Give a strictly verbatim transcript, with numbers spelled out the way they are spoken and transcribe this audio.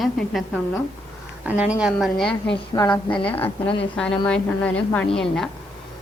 കിട്ടത്തുള്ളൂ. അതാണ് ഞാൻ പറഞ്ഞ ഫിഷ് വളർത്തൽ അത്ര നിസ്സാരമായിട്ടുള്ളൊരു പണിയല്ല.